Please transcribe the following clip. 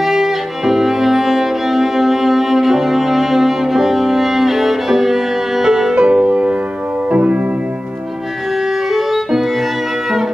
(no speech)